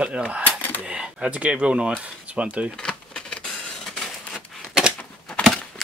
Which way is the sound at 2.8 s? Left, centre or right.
Centre.